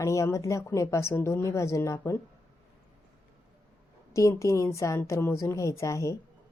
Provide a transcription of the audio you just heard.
आणि या मधल्या खुणेपासून दोन्ही बाजूंना आपण 3-3 इंच अंतर मोजून घ्यायचं आहे.